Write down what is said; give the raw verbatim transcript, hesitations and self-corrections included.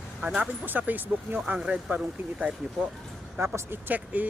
Hanapin po sa Facebook nyo ang Red Parunquin, i-type nyo po. Tapos i-check,